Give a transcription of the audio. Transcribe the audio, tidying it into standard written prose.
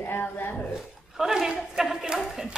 Ow, that hurt. Hold on, babe. It's got to get open.